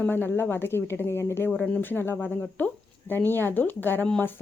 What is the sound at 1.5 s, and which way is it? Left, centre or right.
Speech, centre.